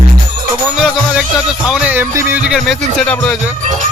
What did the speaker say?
তো বন্ধুরা, তোমরা দেখতে পাচ্ছ সামনে এমটি মিউজিকের মেশিন সেট রয়েছে।